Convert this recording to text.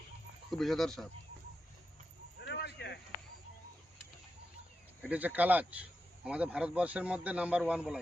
খুব বিষধর সাপ। এটা হচ্ছে কালাচ, আমাদের ভারতবর্ষের মধ্যে নাম্বার 1 বলা।